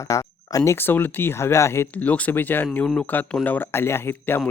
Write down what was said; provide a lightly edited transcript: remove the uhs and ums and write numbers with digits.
अनेक सवलती हव्या आहेत. लोकसभेच्या निवडणुका तोंडावर आल्या आहेत, त्यामुळे.